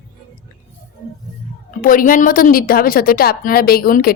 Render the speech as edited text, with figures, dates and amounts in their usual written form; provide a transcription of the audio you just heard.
পরিমাণ মতন দিতে হবে, যতটা আপনারা বেগুন।